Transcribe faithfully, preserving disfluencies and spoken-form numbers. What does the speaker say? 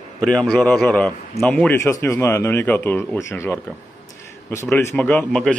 Прям жара-жара. На море сейчас не знаю, наверняка тоже очень жарко. Мы собрались в магазин.